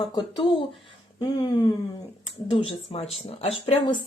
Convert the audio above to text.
Смакоту. Дуже смачно. Аж прямо.